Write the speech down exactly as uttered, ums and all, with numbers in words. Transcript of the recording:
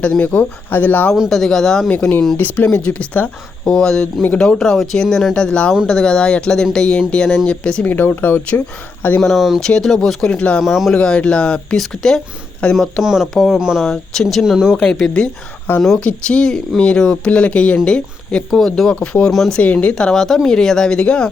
ఉంటుంది మీకు. అది లావు ఉంటుంది కదా, మీకు నేను డిస్ప్లే మీద చూపిస్తా. ఓ అది మీకు డౌట్ రావచ్చు, ఏంటంటే అది లావు ఉంటుంది కదా ఎట్లా తింటే ఏంటి అని అని చెప్పేసి మీకు డౌట్ రావచ్చు. అది మనం చేతిలో పోసుకొని ఇట్లా మామూలుగా ఇట్లా పిసికితే అది మొత్తం మన పో మన చిన్న చిన్న నూక అయిపోద్ది. ఆ నూకిచ్చి మీరు పిల్లలకి వేయండి, ఎక్కువ వద్దు, ఒక ఫోర్ మంత్స్ వేయండి. తర్వాత మీరు యథావిధిగా.